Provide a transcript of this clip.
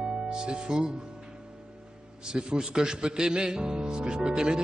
C'est fou ce que je peux t'aimer, ce que je peux t'aimer.